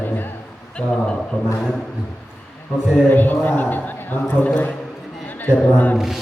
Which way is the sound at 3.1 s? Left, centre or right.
Left.